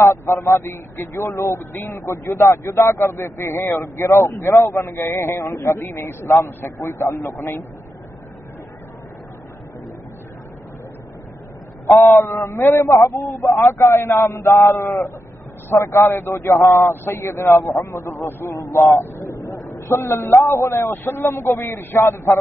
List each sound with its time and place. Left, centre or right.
0.0 s speech: left
7.3 s speech: left
12.3 s a man's voice: left
19.2 s a sound: left
19.9 s speech: left